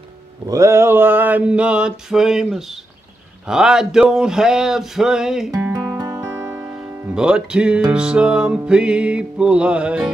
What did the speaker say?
Well, I'm not famous, I don't have fame, but to some people I